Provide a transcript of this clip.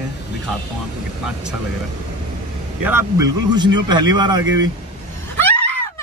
दिखाता हूँ आपको कितना अच्छा लग रहा है। यार आप बिल्कुल खुश नहीं हो पहली बार आगे भी।